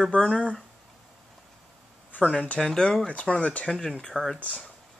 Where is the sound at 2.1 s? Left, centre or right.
Left.